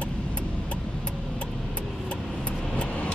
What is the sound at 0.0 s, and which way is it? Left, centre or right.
Vehicle, left.